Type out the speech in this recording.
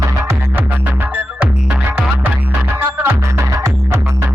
(no speech)